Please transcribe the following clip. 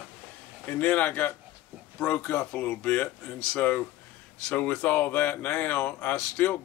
And then I got broke up a little bit, and so with all that now, I still